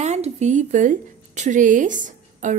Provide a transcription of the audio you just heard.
And we will trace a